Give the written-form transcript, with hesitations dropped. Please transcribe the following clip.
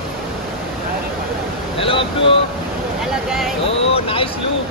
Hello Abdu. Hello guys. Oh, nice look.